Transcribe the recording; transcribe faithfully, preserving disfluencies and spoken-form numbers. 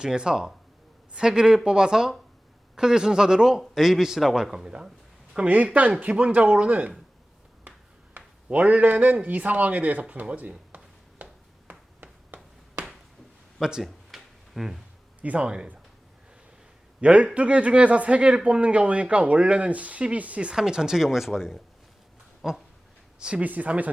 중에서 세 개를 뽑아서 크기 순서대로 에이비씨라고 할 겁니다. 그럼 일단 기본적으로는 원래는 이 상황에 대해서 푸는 거지. 맞지? 음, 이 상황에 대해서. 열두 개 중에서 세 개를 뽑는 경우니까 원래는 십이 씨 삼이 전체 경우의 수가 되는 거야. 어? 십이 씨 삼이.